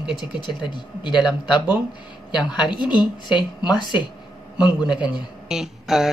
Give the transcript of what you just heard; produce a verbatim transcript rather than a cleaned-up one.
Kecil-kecil tadi di dalam tabung yang hari ini saya masih menggunakannya. Uh,